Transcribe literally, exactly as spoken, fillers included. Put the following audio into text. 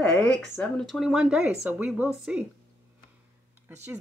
Take seven to twenty-one days, so we will see. And she's